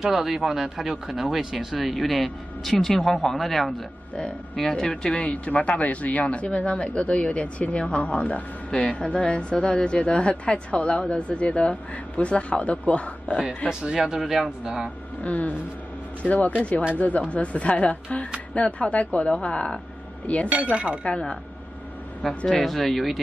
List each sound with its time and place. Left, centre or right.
0.0 s speech: centre; by 13.4 s left
13.7 s speech: centre
15.2 s speech: left
20.4 s speech: right
22.5 s speech: centre